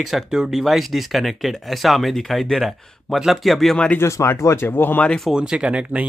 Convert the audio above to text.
देख सकते हो डिवाइस डिस्कनेक्टेड ऐसा हमें दिखाई दे रहा है, मतलब कि अभी हमारी जो स्मार्ट वॉच है वो हमारे फ़ोन से कनेक्ट नहीं।